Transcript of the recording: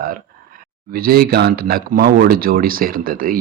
விஜயகாந்த் நக்மாவோடு ஜோடி சேர்ந்தது.